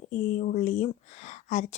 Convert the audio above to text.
ഈ ഉള്ളിയും അരച്ച്.